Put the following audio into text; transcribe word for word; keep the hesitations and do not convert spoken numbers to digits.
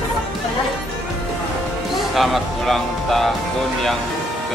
Selamat ulang tahun yang.